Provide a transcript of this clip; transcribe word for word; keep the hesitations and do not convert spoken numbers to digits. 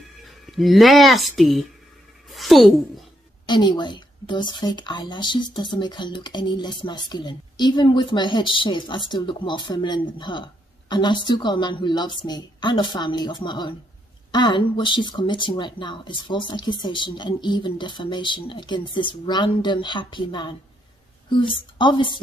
Nasty fool. Anyway, those fake eyelashes doesn't make her look any less masculine. Even with my head shaved, I still look more feminine than her. And I still got a man who loves me and a family of my own. And what she's committing right now is false accusation and even defamation against this random happy man who's obviously